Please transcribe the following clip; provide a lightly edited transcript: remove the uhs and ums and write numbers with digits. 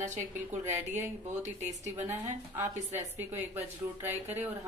Shake बिल्कुल ready है, बहुत ही टेस्टी बना है। आप इस रेसिपी को एक बार जरूर ट्राई करें और।